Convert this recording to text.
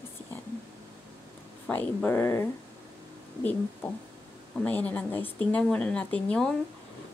Kasi yan. Fiber bimpo. Mamaya na lang guys. Tingnan muna natin yung